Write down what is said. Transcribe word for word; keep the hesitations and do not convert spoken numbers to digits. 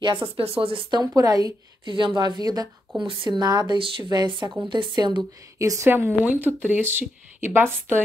E essas pessoas estão por aí vivendo a vida como se nada estivesse acontecendo. Isso é muito triste e bastante.